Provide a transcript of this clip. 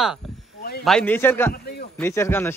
भाई नेचर का नशा।